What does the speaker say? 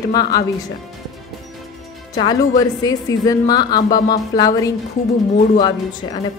આવી છે. ચાલુ વર્ષે સિઝનમાં આંબામાં ફ્લાવરિંગ ખૂબ મોડું આવ્યું છે અને.